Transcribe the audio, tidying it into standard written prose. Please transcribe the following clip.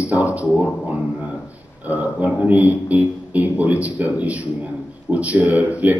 Start to work on any political issue, يعني, which reflect.